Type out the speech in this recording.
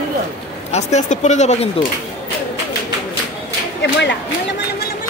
আস্তে আস্তে পড়ে যাবা কিন্তু। ময়লা ময়লা ময়লা ময়লা।